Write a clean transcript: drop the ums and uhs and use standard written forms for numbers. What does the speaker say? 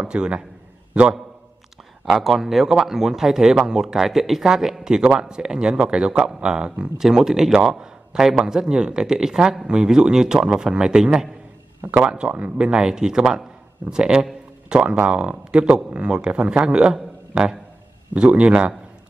Trừ này. Rồi. Còn nếu các bạn muốn thay thế bằng một cái tiện ích khác ấy, thì các bạn sẽ nhấn vào cái dấu cộng ở trên mỗi tiện ích đó, thay bằng rất nhiều những cái tiện ích khác. Mình ví dụ như chọn vào phần máy tính này, các bạn chọn bên này thì các bạn sẽ chọn vào tiếp tục một cái phần khác nữa. Đây, ví dụ như là